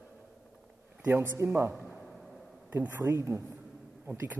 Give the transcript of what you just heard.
Der uns immer den Frieden und die